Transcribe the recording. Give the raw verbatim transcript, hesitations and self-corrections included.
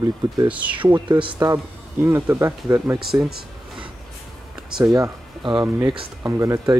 Put the shorter stub in at the back, if that makes sense. So yeah, um, next I'm gonna take